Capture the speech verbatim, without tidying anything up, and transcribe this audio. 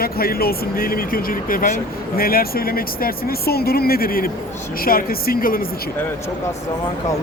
Hayırlı olsun diyelim ilk öncelikle efendim. Neler söylemek istersiniz? Son durum nedir yeni şarkı single'ınız için? Evet, çok az zaman kaldı.